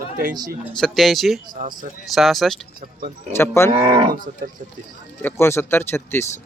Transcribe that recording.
87. 87. 66. 66. 56. 56. 69 36. 69 36.